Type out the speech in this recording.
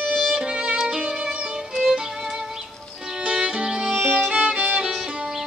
(no speech)